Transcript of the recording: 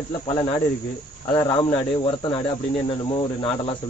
பல நாடு இருக்கு. அதான் ராம் நாடு, ஒரத்த நாடு அப்படின்னு என்னென்னமோ ஒரு நாடெல்லாம்.